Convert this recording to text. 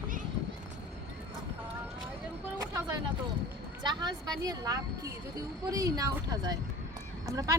এটার উপরে উঠা যায় না তো। জাহাজ বানিয়ে লাভ কি যদি উপরেই না উঠা যায়? আমরা।